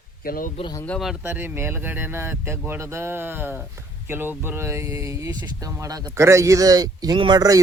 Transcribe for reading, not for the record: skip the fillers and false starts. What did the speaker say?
ಕೆಲವೊಬ್ರು ಹಂಗ ಮಾಡ್ತಾರ್ರಿ, ಮೇಲ್ಗಡೆನ ತೆಗ್ ಹೊಡೆದ. ಕೆಲವೊಬ್ರು ಈ ಸಿಸ್ಟಮ್ ಮಾಡಾಕ. ಕರೆ ಇದು ಹಿಂಗ್ ಮಾಡ್ರ.